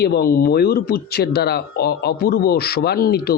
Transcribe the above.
এবং ময়ূর পুচ্ছের দ্বারা অপূর্ব শোভান্বিত।